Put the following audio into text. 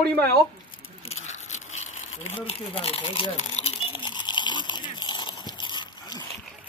Volíme, jo? Jednoduše zádu, pojď.